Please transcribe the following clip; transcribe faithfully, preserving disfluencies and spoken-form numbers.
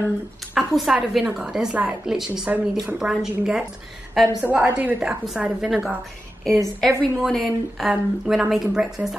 Um, apple cider vinegar. There's like literally so many different brands you can get. Um, so what I do with the apple cider vinegar is every morning um, when I'm making breakfast,